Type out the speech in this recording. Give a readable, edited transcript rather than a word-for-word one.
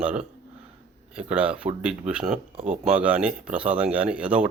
ఇక్కడ food distribution, upma కానీ ప్రసాదం కానీ ఏదో ఒకటి.